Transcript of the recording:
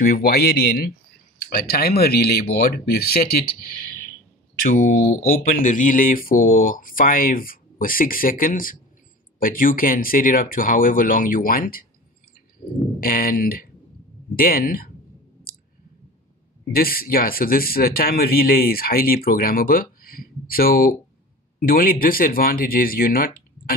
We've wired in a timer relay board. We've set it to open the relay for 5 or 6 seconds, but you can set it up to however long you want. And then this timer relay is highly programmable. So the only disadvantage is you're not,